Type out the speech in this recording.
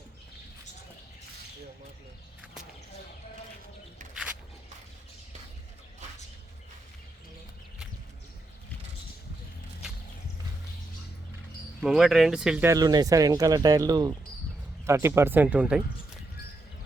ముంగట రెండు సిల్ టైర్లు ఉన్నాయి సార్. వెనకాల టైర్లు 30% ఉంటాయి.